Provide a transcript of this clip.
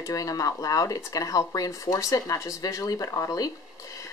Doing them out loud. It's going to help reinforce it, not just visually, but audibly.